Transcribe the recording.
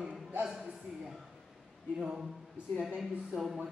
That's Priscilla. You know, Priscilla, thank you so much.